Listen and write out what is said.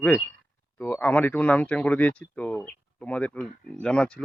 তো আমার ইউটিউব নাম চেঞ্জ করে দিয়েছি, তো তোমাদের একটু জানা ছিল।